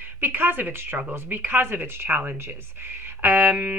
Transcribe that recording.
Because of its struggles, because of its challenges.